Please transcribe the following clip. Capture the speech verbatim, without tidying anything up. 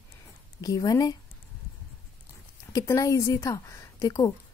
Given है। कितना easy था देखो।